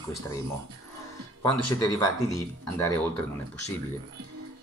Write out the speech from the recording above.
Estremo. Quando siete arrivati lì, andare oltre non è possibile.